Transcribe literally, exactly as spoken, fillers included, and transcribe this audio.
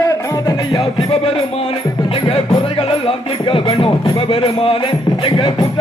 நாதனையா சிவபெருமானே, எங்க குறைகள் எல்லாம் தீர்க்க வேணும் சிவபெருமானே, எங்க.